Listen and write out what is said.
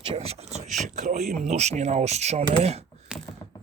Ciężko coś się kroi, nóż nie naostrzony.